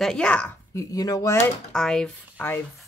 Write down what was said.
That, yeah, you know what? I've